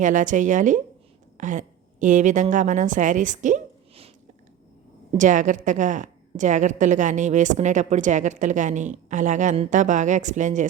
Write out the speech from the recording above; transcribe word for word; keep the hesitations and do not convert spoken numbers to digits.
ఎలా చేయాలి, ఏ విధంగా మనం శారీస్కి జాగ్రత్తగా జాగ్రత్తలు కానీ, వేసుకునేటప్పుడు జాగ్రత్తలు కానీ, అలాగా అంతా బాగా ఎక్స్ప్లెయిన్ చేస్తారు.